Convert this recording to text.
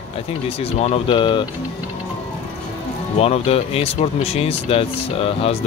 I think this is one of the Ainsworth machines that has